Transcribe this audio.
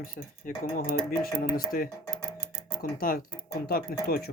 Якомога більше нанести контактних точок.